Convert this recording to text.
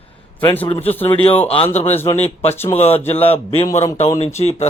Friends, ఇప్పుడు మీరు చూస్తున్న వీడియో ఆంధ్రప్రదేశ్లోని పశ్చిమ గోదావరి జిల్లా భీమవరం టౌన్ నుంచి.